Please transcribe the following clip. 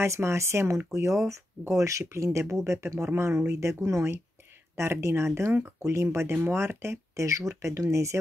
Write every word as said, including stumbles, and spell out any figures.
Azi mă asemăn cu Iov, gol și plin de bube pe mormanul lui de gunoi, dar din adânc, cu limbă de moarte, te jur pe Dumnezeu.